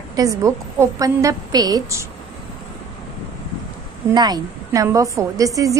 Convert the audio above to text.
Practice book, open the page 9, number 4. This is